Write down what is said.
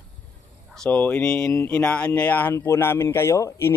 So inaanyayahan po namin kayo.